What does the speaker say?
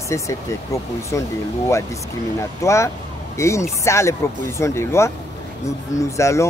Cette proposition de loi discriminatoire et une sale proposition de loi, nous allons.